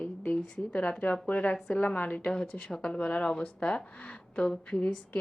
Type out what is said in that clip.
দিয়েছি। তো রাত্রে অফ করে রাখছিলাম, আর এটা হচ্ছে সকালবেলার অবস্থা। তো ফ্রিজ।